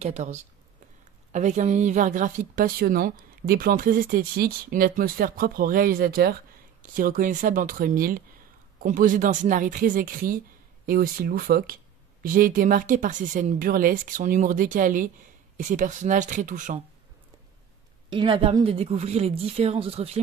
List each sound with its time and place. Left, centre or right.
0.0 s a woman's voice: right
18.1 s speech: right